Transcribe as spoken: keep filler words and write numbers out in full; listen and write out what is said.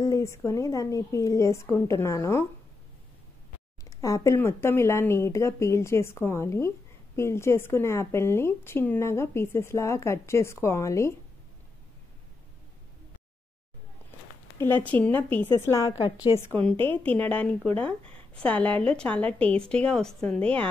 తీసుకొని దాన్ని పీల్ చేసుకుంటున్నాను. యాపిల్ మొత్తం ఇలా నీట్గా పీల్ చేసుకోవాలి. పీల్ చేసుకునే యాపిల్ని చిన్నగా పీసెస్ లాగా కట్ చేసుకోవాలి. ఇలా చిన్న పీసెస్ లాగా కట్ చేసుకుంటే తినడానికి కూడా సలాడ్లో చాలా టేస్టీగా వస్తుంది.